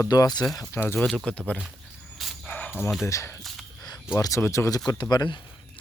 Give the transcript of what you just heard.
দেওয়া আছে, আপনারা যোগাযোগ করতে পারেন, আমাদের হোয়াটসঅ্যাপে যোগাযোগ করতে পারেন।